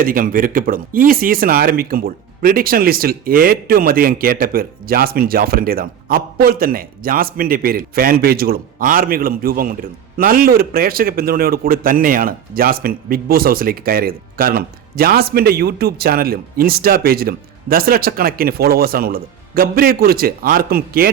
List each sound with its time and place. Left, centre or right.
0.0 s a man's voice: right